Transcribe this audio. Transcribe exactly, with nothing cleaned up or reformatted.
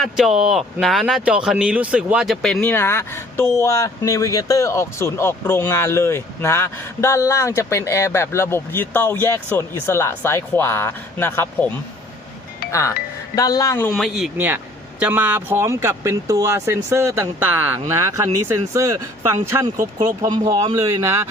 จอนะหน้าจอคันนี้รู้สึกว่าจะเป็นนี่นะฮะตัว Navigator ออกศูนย์ออกโรงงานเลยนะฮะด้านล่างจะเป็นแอร์แบบระบบดิจิตอลแยกส่วนอิสระซ้ายขวานะครับผม อ่ะด้านล่างลงมาอีกเนี่ย จะมาพร้อมกับเป็นตัวเซ็นเซอร์ต่างๆนะคันนี้เซ็นเซอร์ฟังก์ชันครบๆ พร้อม ๆ เลยนะ